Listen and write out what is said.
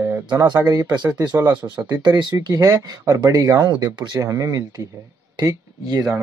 जना सागर की प्रशस्ति 1677 ईस्वी की है और बड़ी गांव उदयपुर से हमें मिलती है। ठीक, ये जान।